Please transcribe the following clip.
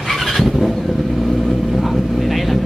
Đó, thì đây là.